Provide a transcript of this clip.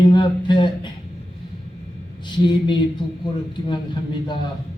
앞에 심히 부끄럽기만 합니다.